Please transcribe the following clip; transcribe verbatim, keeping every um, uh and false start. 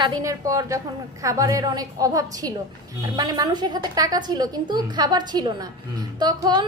স্বাধীনের পর যখন খাবারের অনেক অভাব ছিল, আর মানে মানুষের হাতে টাকা ছিল কিন্তু খাবার ছিল না, তখন।